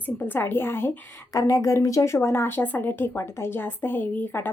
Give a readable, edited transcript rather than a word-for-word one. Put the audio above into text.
Simple sari आहे, कारण या गरमीच्या हिशोबानं अशा साड्या ठीक वाटत आहे. जास्त हेवी काटा.